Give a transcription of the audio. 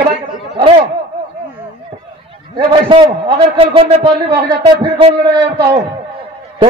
Hello, ए भाई साहब, अगर कल को नेपाली भाग जाता है फिर कौन लड़ेगा, ये बताओ। तो।